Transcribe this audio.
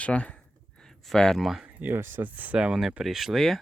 Наша ферма. І ось це вони прийшли.